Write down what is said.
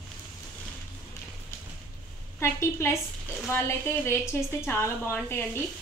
30+ వాళ్ళైతే వేర్ చేస్తే చాలా బాగుంటాయండి.